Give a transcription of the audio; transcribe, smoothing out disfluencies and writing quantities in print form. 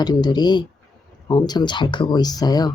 들이 엄청 잘 크고 있어요.